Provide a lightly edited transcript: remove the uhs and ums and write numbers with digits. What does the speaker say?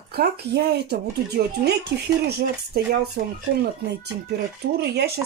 Как я это буду делать? У меня кефир уже отстоялся, он комнатной температуры. Я сейчас